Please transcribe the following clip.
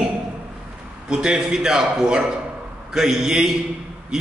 Putem fi de acord că ei